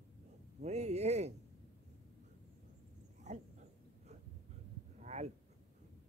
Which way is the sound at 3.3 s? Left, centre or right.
Right.